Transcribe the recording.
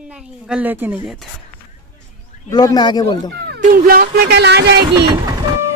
नहीं। जंगल लेके नहीं गए थे। ब्लॉग में आगे बोल दो। तुम ब्लॉग में कल आ जाएगी।